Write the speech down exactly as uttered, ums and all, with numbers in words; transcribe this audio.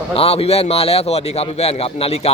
อ้าวพี่แว่นมาแล้วสวัสดีครับพี่แว่นครับนาฬิกา